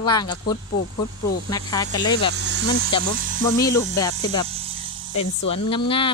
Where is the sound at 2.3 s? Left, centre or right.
Right.